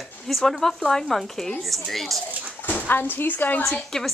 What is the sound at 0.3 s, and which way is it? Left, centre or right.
A man's voice, centre.